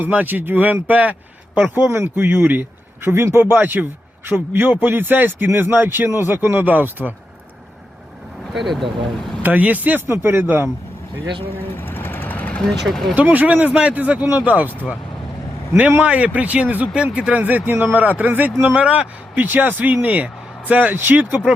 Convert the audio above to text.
Значить, УГНП Пархоменку Юрі, щоб він побачив, що його поліцейські не знають чинного законодавства. Передавай. Та, звісно, передам. Та я ж вам нічого проти. Тому що ви не знаєте законодавства. Немає причини зупинки транзитні номера. Транзитні номера під час війни. Це чітко.